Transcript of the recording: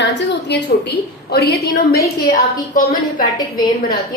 Branches होती हैं छोटी, और ये तीनों मिलके आपकी common hepatic when बनाती हैं।